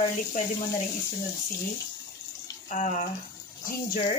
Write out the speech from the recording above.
Garlic, pwede mo na rin isunod si ginger.